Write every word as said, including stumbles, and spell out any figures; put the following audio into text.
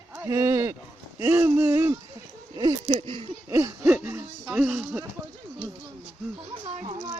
Sen onlara koydun mu? Aha, verdim.